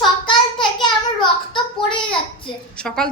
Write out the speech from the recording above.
সকাল থেকে আমার রক্ত পড়ে যাচ্ছে। সকাল।